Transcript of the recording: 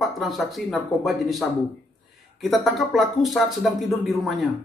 Transaksi narkoba jenis sabu. Kita tangkap pelaku saat sedang tidur di rumahnya.